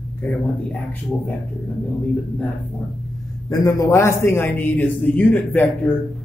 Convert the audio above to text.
Okay, I want the actual vector, and I'm going to leave it in that form. Then the last thing I need is the unit vector.